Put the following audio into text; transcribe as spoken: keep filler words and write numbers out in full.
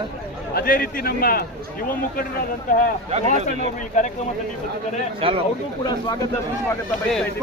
ಅದೇ ರೀತಿ ನಮ್ಮ ಯುವ ಮುಖಂಡರಾದಂತಹ ಸುಹಾಸಣ್ಣವರು ಈ ಕಾರ್ಯಕ್ರಮದಲ್ಲಿ ಬಂದಿದ್ದಾರೆ. ಅವ್ರಿಗೂ ಕೂಡ ಸ್ವಾಗತ ಸುಸ್ವಾಗತ ಬಯಸ್ತಾ ಇದ್ದೀನಿ.